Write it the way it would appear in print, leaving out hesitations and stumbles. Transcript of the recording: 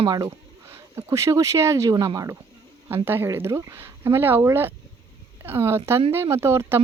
ಮಾಡು, ಖುಷಿ ಖುಷಿಯಾಗಿ ಜೀವನ ಮಾಡು ಅಂತ ಹೇಳಿದರು. ಆಮೇಲೆ ಅವಳ ತಂದೆ ಮತ್ತು ಅವ್ರ ತಮ್ಮ.